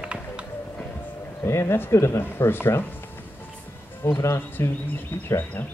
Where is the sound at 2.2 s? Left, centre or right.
Left.